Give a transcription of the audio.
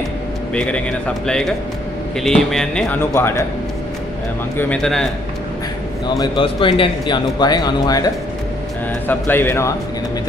බ්‍රේකරෙන් එන සප්ලයි එක කෙලින්ම යන්නේ 95ට. මං කිව්වේ මෙතන normal close point යන්නේ. ඉතින් 95න් 96ට සප්ලයි වෙනවා. ඒ කියන්නේ මෙතන.